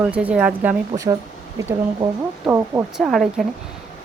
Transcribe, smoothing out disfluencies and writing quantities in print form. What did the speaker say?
বলছে যে আজকে আমি প্রসাদ বিতরণ করব, তো করছে। আর এখানে।